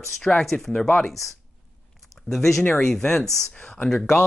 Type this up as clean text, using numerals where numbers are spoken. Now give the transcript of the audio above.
Extracted from their bodies. The visionary events undergone.